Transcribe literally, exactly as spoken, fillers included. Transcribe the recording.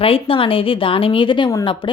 ప్రయత్నం అనేది దాని మీదనే ఉన్నప్పుడే.